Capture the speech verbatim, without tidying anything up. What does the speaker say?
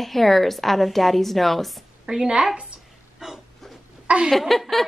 Hairs out of Daddy's nose. Are you next?